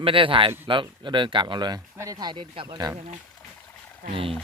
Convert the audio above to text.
ไม่ได้ถ่ายแล้วก็เดินกลับเอาเลย ไม่ได้ถ่ายเดินกลับเอาเลยใช่ไหม นี่